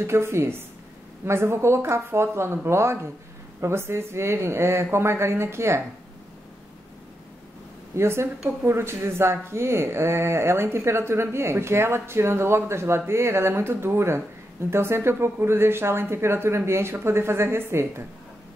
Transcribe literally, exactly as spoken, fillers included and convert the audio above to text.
Que eu fiz. Mas eu vou colocar a foto lá no blog para vocês verem é, qual margarina que é. E eu sempre procuro utilizar aqui é, ela em temperatura ambiente, porque ela tirando logo da geladeira, ela é muito dura. Então sempre eu procuro deixar ela em temperatura ambiente para poder fazer a receita.